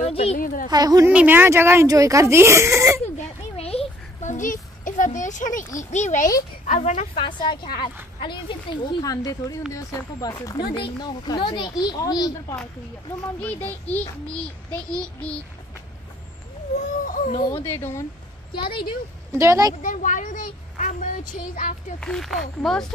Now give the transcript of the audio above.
ہائے، ہن نہیں میں آ جگہ انجوائے کردی۔ You get me, right? Mommy, if a bear's trying to eat me, right, I run as fast as I can. I don't even think he. اوہ کھاندے تھوڑی ہوندے، اوہ صرف بس بندے نوں نا اوہ کردے آ۔ No, they eat meat. ادھر پارک وی آ۔ No, Mommy, they eat meat. They eat meat. Whoa. No, they don't. Yeah, they do. They're like But then why do they chase after people? Most.